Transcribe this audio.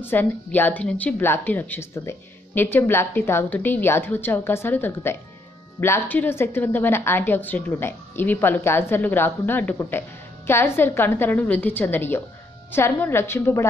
వ్యాధి నుంచి black tea రక్షిస్తుంది. నిత్యం బ్లాక్ టీ తాగుతుంటే ఈ వ్యాధి వచ్చే అవకాశాలు తగ్గుతాయి. బ్లాక్ టీలో శక్తివంతమైన యాంటీ ఆక్సిడెంట్లు ఉన్నాయి. ఇవి పలు క్యాన్సర్లు రాకుండా అడ్డుకుంటాయి. క్యాన్సర్ కణతలను వృద్ధి చెందనీయవు. చర్మం రక్షింపబడ.